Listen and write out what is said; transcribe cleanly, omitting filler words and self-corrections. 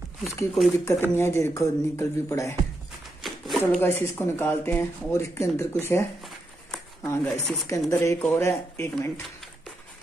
उसकी कोई दिक्कत नहीं है। देखो निकल भी पड़ा है। तो चलो गाइस इसको निकालते हैं। और इसके अंदर कुछ है, हाँ गाइस इसके अंदर एक और है, एक मिनट।